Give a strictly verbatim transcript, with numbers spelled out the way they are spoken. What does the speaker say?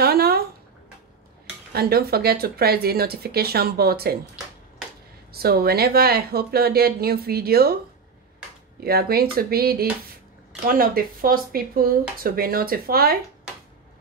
Channel and don't forget to press the notification button, so whenever I uploaded new video, you are going to be the one of the first people to be notified.